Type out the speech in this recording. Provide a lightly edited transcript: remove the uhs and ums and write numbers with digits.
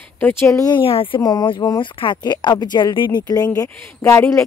तो चलिए यहाँ से मोमोज वोमोज खा के अब जल्दी निकलेंगे। गाड़ी।